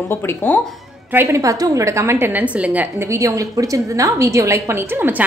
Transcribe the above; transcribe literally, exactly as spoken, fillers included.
ரொம்ப பிடிக்கும். ட்ரை பண்ணி பார்த்துட்டு உங்களோட கமெண்ட் என்னன்னு சொல்லுங்கள். இந்த வீடியோ உங்களுக்கு பிடிச்சிருந்ததுன்னா வீடியோ லைக் பண்ணிட்டு நம்ம